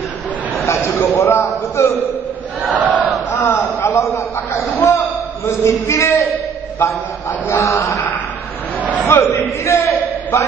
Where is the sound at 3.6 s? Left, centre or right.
Left.